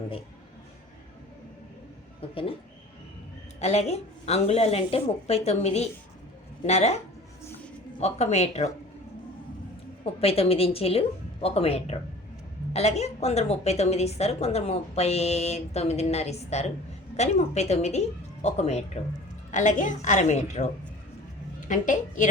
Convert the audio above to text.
ఓకేనా? అలాగే అంగుళాలంటే 39.5 1 మీటరు, 39 ఇంచీలు 1 మీటరు. అలాగే కొందరు 39 ఇస్తారు, కొందరు 39.5 ఇస్తారు, కానీ 39 1 మీటరు. అలాగే అర మీటరు అంటే.